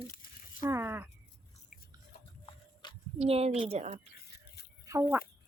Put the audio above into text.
A. Nie widzę. Ała.